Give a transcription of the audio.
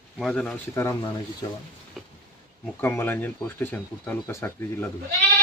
माझं नाव सीताराम नानाजी चव्हाण, मुक्काम मलांजन, पोस्ट शानपूर, तालुका साक्री, जिल्हा धुळे.